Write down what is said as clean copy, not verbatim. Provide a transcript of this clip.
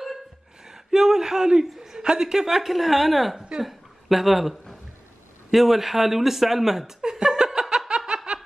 يا ويل حالي، هذه كيف اكلها أنا؟ لحظة لحظة، يا ويل حالي ولسه على المهد.